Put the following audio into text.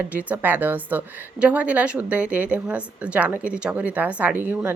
आजीचं प्यादं असतं. जेव्हा तिला शुद्ध येते तेव्हा जानकी तिच्याकरिता साडी घेऊन.